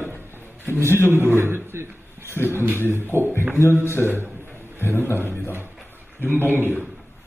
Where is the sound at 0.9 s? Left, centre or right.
Right.